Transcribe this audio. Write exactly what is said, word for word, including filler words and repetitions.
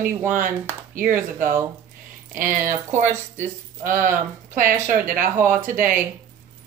twenty-one years ago. And of course, this um, plaid shirt that I hauled today.